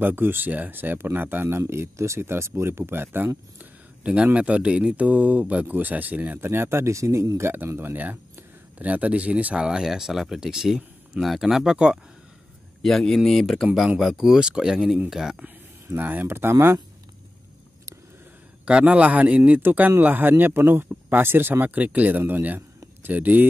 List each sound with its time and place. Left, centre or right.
0.0 s speech: right
1.6 s speech: right
3.5 s speech: centre
12.8 s speech: centre
15.9 s speech: right
18.7 s speech: centre